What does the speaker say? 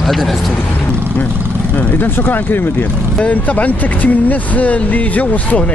هذا نعست هذيك. إذا شكرا على الكلمة ديالك. طبعا انت كنت من الناس اللي جاو وصلوا هنا.